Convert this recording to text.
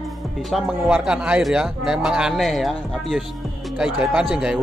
Bisa mengeluarkan air ya. Memang aneh ya, tapi ya keajaiban sing gawe.